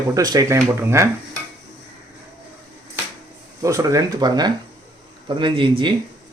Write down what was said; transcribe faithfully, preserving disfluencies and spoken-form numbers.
போட்டு straight line போட்டுருங்க. ப்ளவுஸோட லென்த்து பாருங்கள், பதினஞ்சு இன்ச்சு.